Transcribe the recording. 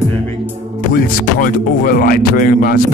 Pulse point overlight.